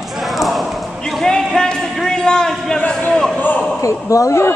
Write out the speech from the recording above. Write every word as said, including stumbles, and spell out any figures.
You can't pass the green line to be able to score. Okay, blow your